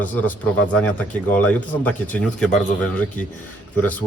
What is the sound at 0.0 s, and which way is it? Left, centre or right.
A man's voice, centre.